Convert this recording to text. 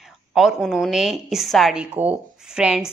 और उन्होंने इस साड़ी को फ्रेंड्स।